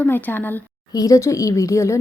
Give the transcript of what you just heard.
My channel. ఈరోజు ఈ వీడియోలో